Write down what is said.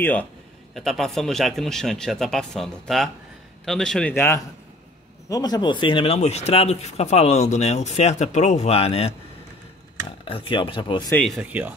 Aqui, ó. Já tá passando já aqui no shunt, já tá passando, tá? Então deixa eu ligar. Vou mostrar pra vocês, né? Melhor mostrar do que ficar falando, né? O certo é provar, né? Aqui, ó, vou mostrar pra vocês, aqui, ó.